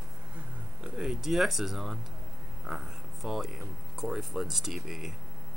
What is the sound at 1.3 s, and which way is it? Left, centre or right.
Speech, centre.